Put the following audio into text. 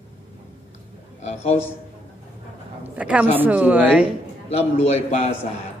เขา ประคำสวย ร่ำรวยปราสาท